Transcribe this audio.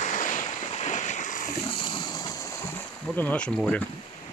Вот оно, наше море.